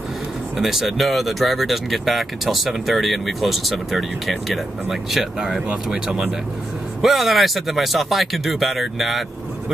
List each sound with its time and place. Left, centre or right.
0.6 s speech: centre
7.0 s speech: centre